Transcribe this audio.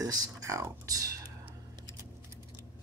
This out.